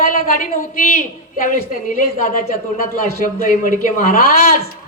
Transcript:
गाडी नव्हती. त्यावेळेस त्या निलेश दादाच्या तोंडातला शब्द आहे, मडके महाराज.